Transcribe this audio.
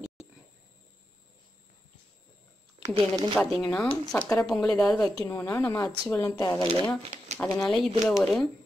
இது என்னதுன்னு பார்த்தீங்கன்னா, சர்க்கரை பொங்கல் ஏதாவது வைக்கணும்னா நம்ம அச்சு வெல்லம் தேவை இல்லையா? அதனால் இதில் ஒரு